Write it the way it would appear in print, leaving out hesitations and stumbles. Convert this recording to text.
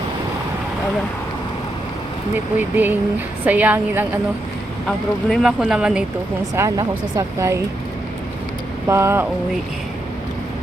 Ano, hindi pwedeng sayangin ang ano. Ang problema ko naman ito kung saan ako sasakay pa uwi.